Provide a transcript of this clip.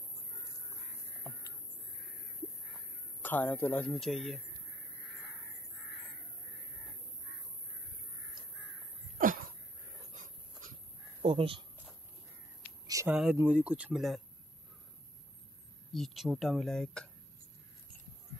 खाना तो लाजमी चाहिए। और शायद मुझे कुछ मिला है, ये छोटा मिला एक।